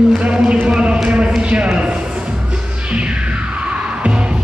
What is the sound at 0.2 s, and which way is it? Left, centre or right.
Music, right.